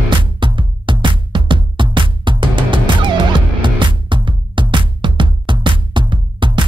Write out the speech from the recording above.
(no speech)